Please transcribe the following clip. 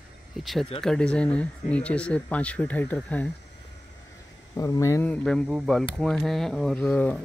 ये छत का डिज़ाइन है, नीचे से 5 फीट हाइट रखा है और मेन बेम्बू बालकुआ हैं और।